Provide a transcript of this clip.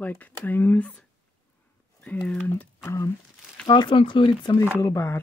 Like things. And also included some of these little bottles.